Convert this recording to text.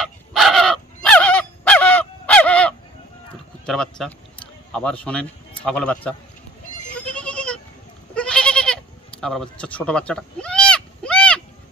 কুত্তার বাচ্চা, আবার শোনেন ছাগলের বাচ্চা, আবার বাচ্চা ছোট বাচ্চাটা।